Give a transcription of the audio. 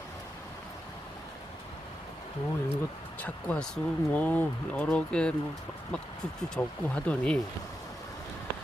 뭐 이런 거 착과수 뭐 여러 개 뭐 막 쭉쭉 적고 하더니.